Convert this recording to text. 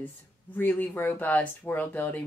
Really robust world building.